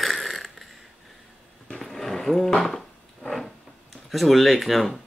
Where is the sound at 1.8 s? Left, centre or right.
Centre.